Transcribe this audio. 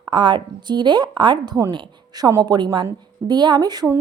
আর জিরে আর ধনে সমপরিমাণ দিয়ে আমি।